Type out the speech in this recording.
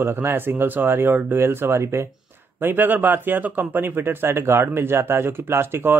रखना है सिंगल सवारी और डुअल सवारी पे। वहीं पे अगर बात किया तो company fitted side guard मिल जाता है जो कि प्लास्टिक और।